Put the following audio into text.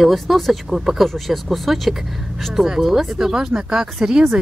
Делаю сносочку, покажу сейчас кусочек, что было. Это важно, как срезать.